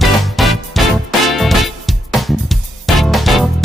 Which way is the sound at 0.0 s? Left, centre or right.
Centre.